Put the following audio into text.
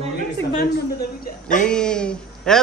ای.